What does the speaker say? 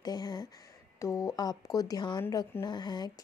हैं तो आपको ध्यान रखना है।